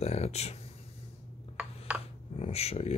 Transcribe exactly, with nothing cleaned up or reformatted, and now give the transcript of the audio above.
That. I'll show you.